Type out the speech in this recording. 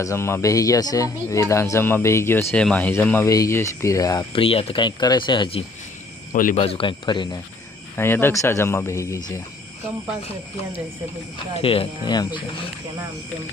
જમવા બેસી ગયા છે. વેદાંત જમવા બેસી ગયો છે, માહી જમવા બેસી ગયો છે, પ્રિયા તો કંઈક કરે છે હજી ઓલી બાજુ કંઈક ફરીને. અહીંયા દક્ષા જમવા બેસી ગઈ છે. કંપાસ ને ફેંદે છે બધું. છે, એમ છે. બધું મૂકે ને આમ તેમ.